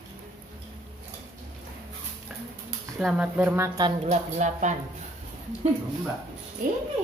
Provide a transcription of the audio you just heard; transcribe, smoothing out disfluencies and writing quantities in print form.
Selamat bermakan gelap-gelapan. Enggak. Ini.